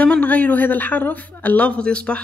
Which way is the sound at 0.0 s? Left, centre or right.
Centre.